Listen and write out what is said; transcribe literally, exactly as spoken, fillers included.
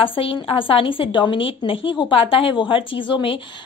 आसानी से डोमिनेट नहीं हो पाता है, वो हर चीज़ों में।